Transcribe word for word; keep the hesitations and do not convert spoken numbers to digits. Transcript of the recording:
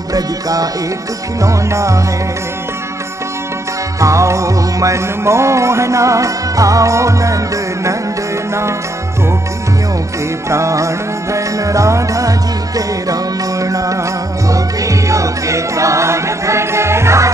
ब्रज का एक खिलौना है। आओ मन मोहना, आओ नंद नंदना, गोपियों के प्राण धन राधा जी के रमणा। गोपियों के प्राण धन।